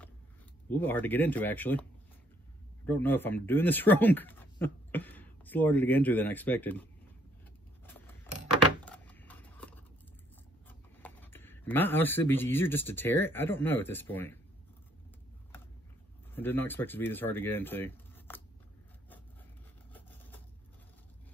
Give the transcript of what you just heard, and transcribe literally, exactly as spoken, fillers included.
A little bit hard to get into, actually. I don't know if I'm doing this wrong. It's a little harder to get into than I expected. It might honestly be easier just to tear it. I don't know at this point. I did not expect it to be this hard to get into.